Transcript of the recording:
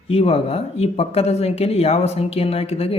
ಇವಾಗ ಈ ಪಕ್ಕದ ಸಂಖ್ಯೆಯಲ್ಲಿ ಯಾವ ಸಂಖ್ಯೆಯನ್ನು ಹಾಕಿದಾಗ.